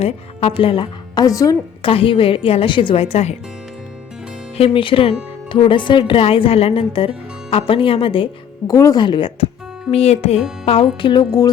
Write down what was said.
आपल्याला अजून काही वेळ याला शिजवायचं आहे. हे मिश्रण थोडंसं ड्राय झाल्यानंतर आपण यामध्ये गूळ घालूयात. मी येथे पाव किलो गूळ.